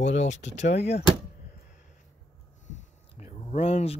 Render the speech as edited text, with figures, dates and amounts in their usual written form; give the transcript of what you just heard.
What else to tell you? It runs